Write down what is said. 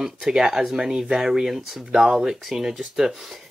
To get as many variants of Daleks, you know, just to